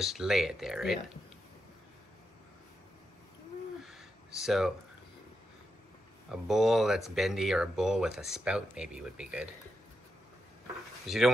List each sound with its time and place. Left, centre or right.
0.0 s speech: centre
3.8 s a sound: centre
6.3 s speech: centre
11.1 s speech: centre